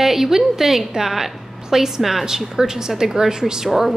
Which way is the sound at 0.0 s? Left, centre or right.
Centre.